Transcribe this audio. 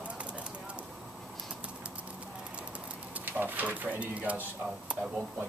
For this. For any of you guys, at one point.